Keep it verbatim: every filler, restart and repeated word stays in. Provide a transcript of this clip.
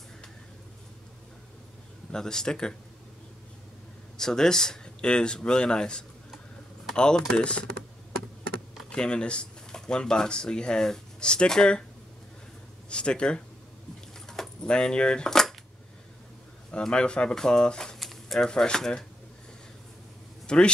Another sticker. So this is really nice. All of this came in this one box. So you have sticker, sticker, lanyard, uh, microfiber cloth, air freshener, three